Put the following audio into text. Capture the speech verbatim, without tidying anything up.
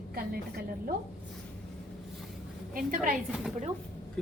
కల్నేత కలర్లో. ఎంత ప్రైస్ ఇది ఇప్పుడు?